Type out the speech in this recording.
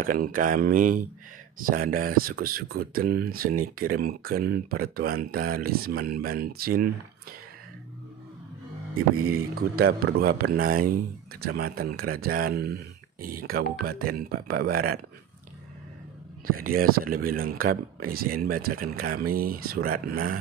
Bacaken kami sada sukut-sukuten sinikirimken pertuanta Lisman Bancin i kuta Perduhapen nai, Kecamatan Kerajaan, i Kabupaten Pakpak Bharat. Jadi asa lebih lengkap, isen bacaken kami suratna.